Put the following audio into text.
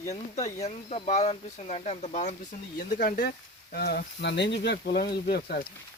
ఎంత ఎంత బాధ అనిపిస్తుంది అంటే అంత బాధ అనిపిస్తుంది. ఎందుకంటే నన్ను ఏం చూపించాక పొలం చూపి ఒకసారి.